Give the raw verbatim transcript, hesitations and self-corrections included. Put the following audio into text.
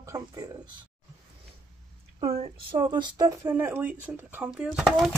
Comfy it is. Alright, so this definitely isn't the comfiest one.